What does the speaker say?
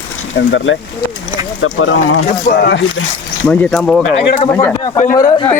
ಎಂದರ್ಲೆ. ಮಂಜೆ ತಂಬ ಹೋಗ.